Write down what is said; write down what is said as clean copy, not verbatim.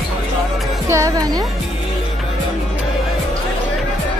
क्या है बहने?